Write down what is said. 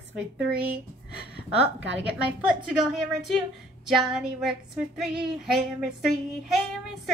With three. Oh, gotta get my foot to go hammer too. Johnny works with three hammers, three hammers,